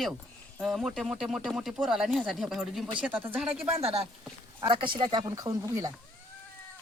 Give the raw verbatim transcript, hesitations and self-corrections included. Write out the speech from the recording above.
ठेव. अं, मोठे मोठे मोठे मोठे पोराला न्यायचा ठेव. एवढे लिंब शेतात झाडा की बांधाला. आता कशी लागते आपण खाऊन बघूया.